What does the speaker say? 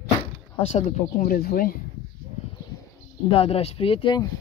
Așa după cum vreți voi. Da, dragi prieteni.